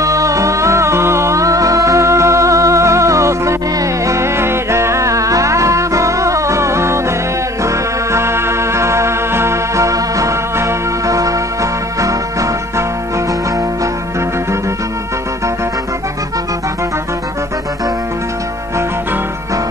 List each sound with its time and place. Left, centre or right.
0.0 s music: right